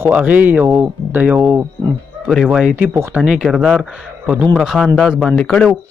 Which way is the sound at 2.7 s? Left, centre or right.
Right.